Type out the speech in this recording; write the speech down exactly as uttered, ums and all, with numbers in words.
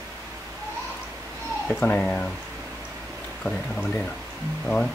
Cái con này có thể đang có vấn đề rồi. Rồi.